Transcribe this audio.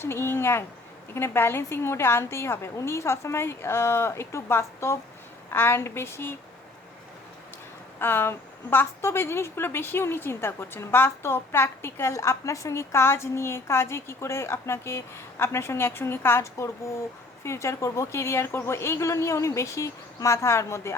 ইং ইয়াং এখানে ব্যালেন্সিং মোডে আনতেই হবে। উনি সবসময় একটু বাস্তব অ্যান্ড বেশি বাস্তবে জিনিসগুলো বেশি উনি চিন্তা করছেন, বাস্তব, প্র্যাকটিক্যাল, আপনার সঙ্গে কাজ নিয়ে, কাজে কি করে আপনার সঙ্গে একসঙ্গে কাজ করব, ফিউচার করব, কেরিয়ার করব, এইগুলো নিয়ে উনি বেশি মাথার মধ্যে।